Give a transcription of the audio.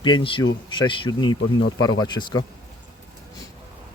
5-6 dni powinno odparować wszystko.